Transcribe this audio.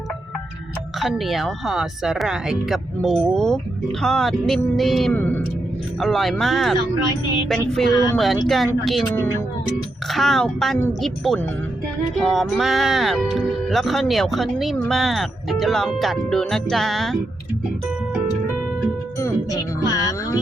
ข้าวเหนียวห่อสาหร่ายกับหมูทอดนิ่มๆ อร่อยมาก 200 เมตร เป็น feel เหมือนการกินข้าวปั้นญี่ปุ่น หอมมาก แล้วข้าวเหนียวเขานิ่มมาก เดี๋ยวจะลองกัดดูนะจ๊ะ ชิดขวาเพื่อ